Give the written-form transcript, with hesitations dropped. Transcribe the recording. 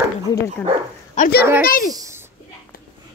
Video എടുക്കണം. അർജുൻ.